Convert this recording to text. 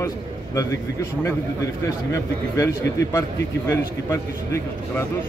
Μας να διεκδικήσουμε μέχρι την τελευταία στιγμή από την κυβέρνηση, γιατί υπάρχει και η κυβέρνηση και υπάρχει και συνέχεια στο κράτος.